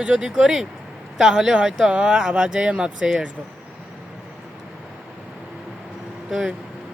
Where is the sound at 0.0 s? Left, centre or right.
Centre.